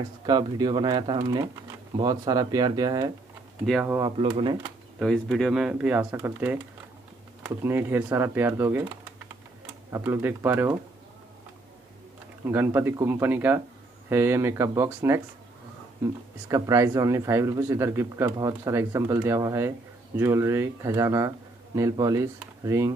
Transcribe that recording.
का वीडियो बनाया था हमने, बहुत सारा प्यार दिया हो आप लोगों ने। तो इस वीडियो में भी आशा करते हैं उतने ही ढेर सारा प्यार दोगे। आप लोग देख पा रहे हो गणपति कंपनी का है ये makeup box next. इसका price only 5 rupees. इधर गिफ्ट का बहुत सारा एग्जाम्पल दिया हुआ है, ज्वेलरी, खजाना, nail polish, ring.